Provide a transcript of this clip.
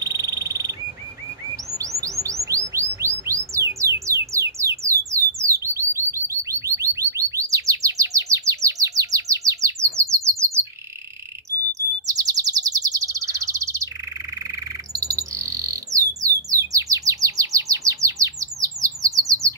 (no speech)